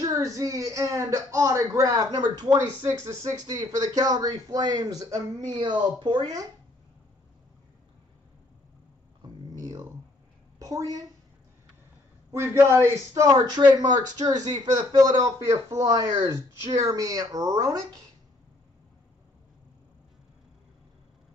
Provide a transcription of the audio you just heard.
Jersey and autograph number 26 to 60 for the Calgary Flames, Emile Poirier. Emile Poirier. We've got a Star Trademarks jersey for the Philadelphia Flyers, Jeremy Roenick.